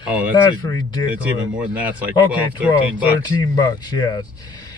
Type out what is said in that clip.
Oh, that's ridiculous. It's even more than that. It's like 12, 13 bucks. 13 bucks, yes.